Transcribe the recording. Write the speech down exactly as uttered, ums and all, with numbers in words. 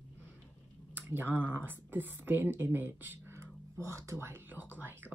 Yes, the spin image. What do I look like?